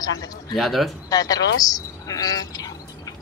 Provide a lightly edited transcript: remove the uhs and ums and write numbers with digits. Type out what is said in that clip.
Santet. Ya, terus? Nah, terus.